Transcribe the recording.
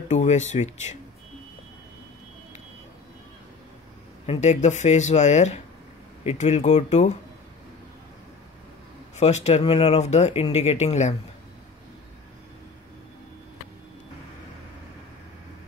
Two-way switch and take the phase wire. It will go to first terminal of the indicating lamp.